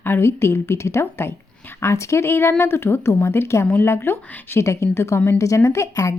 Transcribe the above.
আর ওই তেল পিঠেটাও তাই। আজকের এই রান্না দুটো তোমাদের কেমন লাগলো সেটা কিন্তু কমেন্টে জানাতে।